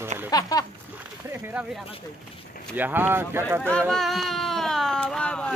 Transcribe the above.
मेरा भी आना चाहिए। यहाँ क्या कहते हैं?